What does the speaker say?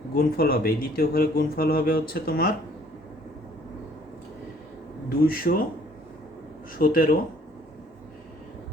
গুণফল হবে, এই দ্বিতীয় ঘরের গুণফল হবে হচ্ছে তোমার 217।